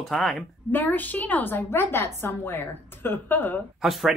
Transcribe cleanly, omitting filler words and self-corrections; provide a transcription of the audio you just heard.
Time. Maraschinos, I read that somewhere. How's Freddy?